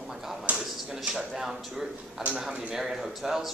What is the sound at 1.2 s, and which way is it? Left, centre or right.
Speech, centre.